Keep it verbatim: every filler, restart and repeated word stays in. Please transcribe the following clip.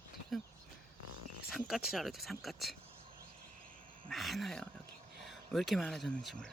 지금 산까치라 그러죠. 산까치 많아요 여기. 왜 이렇게 많아졌는지 몰라.